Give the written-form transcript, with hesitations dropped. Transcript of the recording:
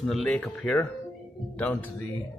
From the lake up here down to the